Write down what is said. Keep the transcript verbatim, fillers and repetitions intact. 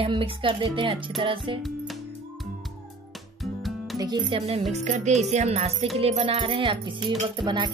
हम मिक्स कर देते हैं अच्छी तरह से। देखिए इसे हमने मिक्स कर दिया। इसे हम नाश्ते के लिए बना रहे हैं, आप किसी भी वक्त बना।